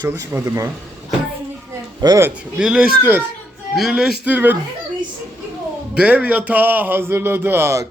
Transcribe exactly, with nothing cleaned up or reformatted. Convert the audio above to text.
Çalışmadı mı? Kesinlikle. Evet, birleştir. Birleştir ve Beşik gibi oldu. Dev yatağı hazırladık.